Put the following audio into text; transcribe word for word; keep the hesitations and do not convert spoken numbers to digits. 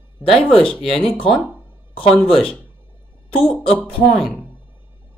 Diverge, yang ini con converge to a point.